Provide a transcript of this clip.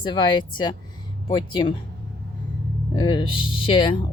Називається потім ще.